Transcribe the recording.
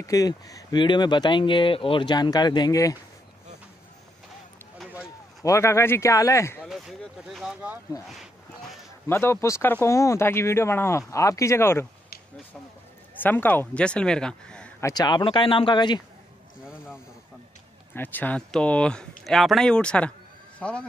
एक वीडियो में बताएंगे और जानकारी देंगे। और काका जी क्या हाल है? मैं तो पुष्कर को हूँ ताकि वीडियो बनाओ। आपकी जगह और समका हो जैसलमेर का। अच्छा, आपनो क्या नाम काका जी? मेरा नाम तो रतन। अच्छा, तो ये अपना ही ऊँट सारा? सारा।